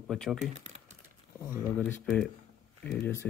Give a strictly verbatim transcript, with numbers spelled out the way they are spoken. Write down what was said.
बच्चों की। और अगर इस पर ये जैसे।